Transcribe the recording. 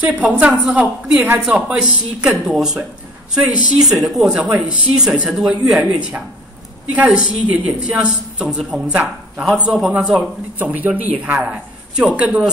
所以膨胀之后裂开之后会吸更多水，所以吸水的过程会吸水程度会越来越强。一开始吸一点点，先让种子膨胀，然后之后膨胀之后种皮就裂开来，就有更多的。